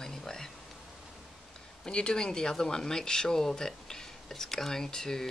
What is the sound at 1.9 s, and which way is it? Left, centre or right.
Speech, left.